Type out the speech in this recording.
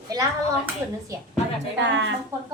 เวลาเฮารองพื้นจั่งซี้ บางคน